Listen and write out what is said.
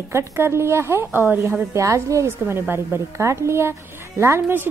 Cut कर लिया है। और यहाँ पे प्याज लिया जिसको मैंने बारीक बारीक काट लिया, लाल मिर्च।